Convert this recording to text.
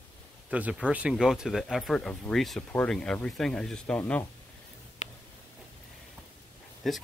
Does a person go to the effort of resupporting everything? I just don't know. This